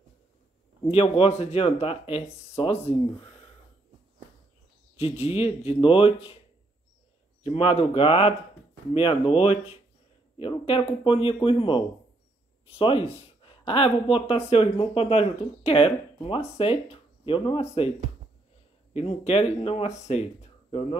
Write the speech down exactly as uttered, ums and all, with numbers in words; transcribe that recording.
E eu gosto de andar é sozinho. De dia, de noite, de madrugada, meia-noite. Eu não quero companhia com o irmão. Só isso. Ah, eu vou botar seu irmão pra andar junto. Não quero, não aceito. Eu não aceito. E não quero e não aceito. Eu não.